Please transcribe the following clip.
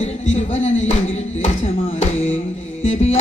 തിരുവനയെങ്കിൽ ദേശമാറേ നബിയ.